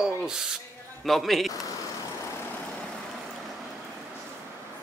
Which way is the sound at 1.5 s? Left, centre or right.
Left.